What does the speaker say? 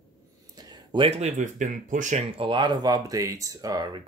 Lately, we've been pushing a lot of updates.